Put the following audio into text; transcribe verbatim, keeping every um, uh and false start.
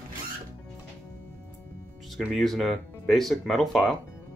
Just gonna be using a basic metal file.